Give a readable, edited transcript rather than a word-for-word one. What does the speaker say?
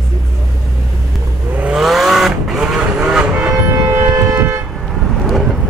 (no speech)